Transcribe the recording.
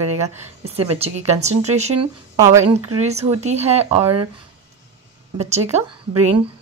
करेगा। इससे बच्चे की concentration power increase होती है और बच्चे का ब्रेन।